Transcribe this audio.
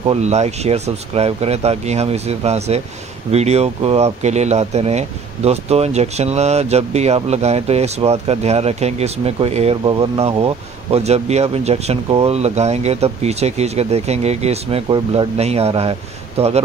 को like, share, subscribe करें ताकि हम इसी तरह से वीडियो को आपके लिए लाते रहें। दोस्तों, इंजेक्शन जब भी आप लगाएं तो इस बात का ध्यान रखें कि इसमें कोई एयर बबल ना हो, और जब भी आप इंजेक्शन को लगाएंगे तब पीछे खींच के देखेंगे कि इसमें कोई ब्लड नहीं आ रहा है। तो अगर